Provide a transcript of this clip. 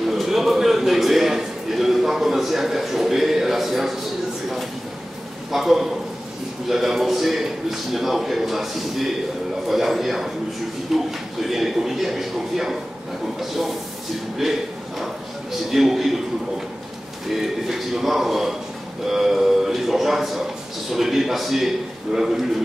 Je refais le texte. Et de ne pas commencer à perturber la séance, s'il vous plaît. Par contre, tout ce que vous avez annoncé, le cinéma auquel on a assisté la fois dernière avec M. Fito, qui joue très bien les comédiens, mais je confirme la compassion, s'il vous plaît, hein, il s'est bien moqué de tout le monde. Et effectivement, les urgences, ça serait bien passé de la venue de M.